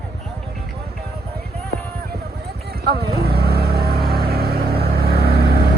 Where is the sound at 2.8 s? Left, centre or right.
Right.